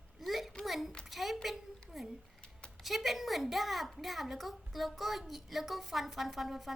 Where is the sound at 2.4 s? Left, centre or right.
Centre.